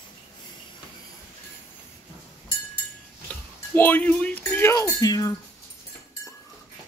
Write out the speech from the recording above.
Why you leave me out here?